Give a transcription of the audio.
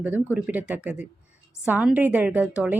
என்பதும் குறிப்பிடத்தக்கது. சான்றிதழ்கள் தொலை.